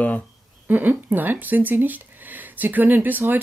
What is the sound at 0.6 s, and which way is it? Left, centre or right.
Speech, right.